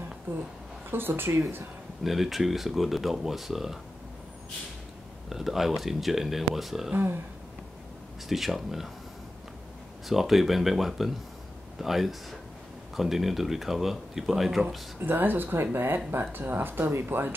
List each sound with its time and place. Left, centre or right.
0.8 s speech: right
2.0 s speech: centre
5.3 s speech: centre
8.3 s speech: centre
10.0 s speech: centre
15.0 s speech: right
15.5 s speech: right